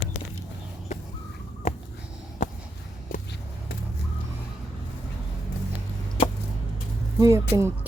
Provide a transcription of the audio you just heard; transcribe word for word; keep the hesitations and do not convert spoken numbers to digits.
นี่เป็น